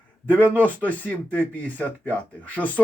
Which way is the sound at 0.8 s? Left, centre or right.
Centre.